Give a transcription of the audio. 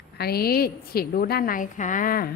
อันนี้ฉีกดูด้านในค่ะ